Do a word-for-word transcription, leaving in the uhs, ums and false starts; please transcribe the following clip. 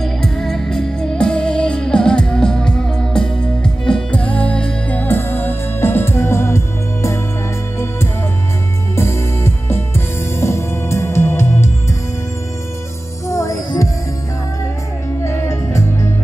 Ati sing lara muga iso nampa tekan besok nganti. Kowe sing paling ngerti.